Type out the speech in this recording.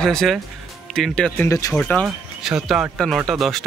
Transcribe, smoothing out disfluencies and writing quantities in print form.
এসে 3টে 3টে 6টা 7টা 8টা 9টা 10টা।